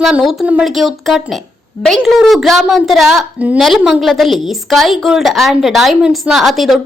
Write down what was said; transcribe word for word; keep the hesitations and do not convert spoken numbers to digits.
ನೂತನ ಮಳಿಗೆ ಉದ್ಘಾಟನೆ. ಬೆಂಗಳೂರು ಗ್ರಾಮಾಂತರ ನೆಲಮಂಗಲದಲ್ಲಿ sky gold and ಡೈಮಂಡ್ಸ್ನ ಅತಿ ದೊಡ್ಡ.